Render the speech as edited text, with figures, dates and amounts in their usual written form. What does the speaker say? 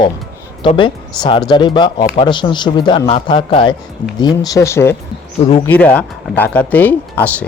কম। তবে সার্জারি বা অপারেশন সুবিধা না থাকায় দিন শেষে রুগীরা ঢাকাতেই আসে।